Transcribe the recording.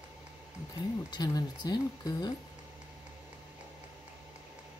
Okay, we're 10 minutes in. Good.